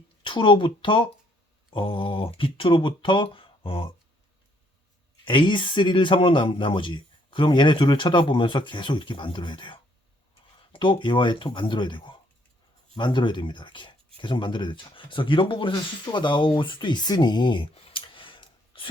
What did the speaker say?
2로부터 B2로부터 A3를 3으로 나머지. 그럼 얘네 둘을 쳐다보면서 계속 이렇게 만들어야 돼요. 또 얘와 얘 또 만들어야 되고 만들어야 됩니다. 이렇게 계속 만들어야 되죠. 그래서 이런 부분에서 실수가 나올 수도 있으니.